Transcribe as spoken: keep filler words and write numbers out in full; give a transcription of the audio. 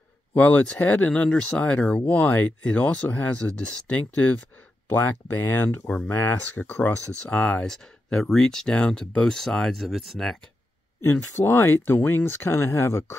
While its head and underside are white, it also has a distinctive black band or mask across its eyes that reach down to both sides of its neck. In flight, the wings kind of have a